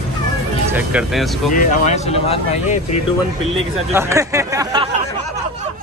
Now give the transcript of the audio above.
Check करते हैं इसको। ये हमारे सुलेमान भाई है 3 2 1 पिल्ले के साथ जो।